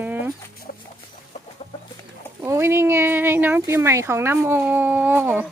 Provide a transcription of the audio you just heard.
โอ้ยนี่ไง น้องปีใหม่ของน้ำโม